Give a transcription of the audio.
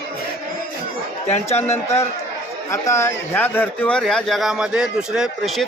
त्यांच्यानंतर आता ह्या धर्तीवर ह्या जगामध्ये दुसरे प्रेषित.